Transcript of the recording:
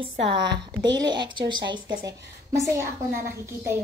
Sa daily exercise kasi masaya ako na nakikita yung